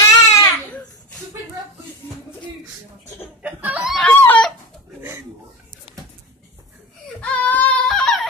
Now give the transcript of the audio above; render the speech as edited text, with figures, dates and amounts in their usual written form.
Stupid.